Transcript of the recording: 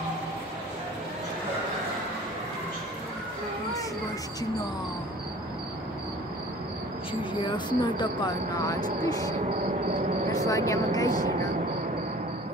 Красивая стена. Интересная такая надпись. Название магазина.